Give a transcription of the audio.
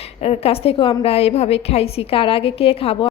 কাছ থেকেও আমরা এভাবে খাইছি, কার আগে কে খাবো।